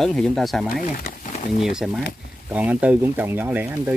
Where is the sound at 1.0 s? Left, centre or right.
Left.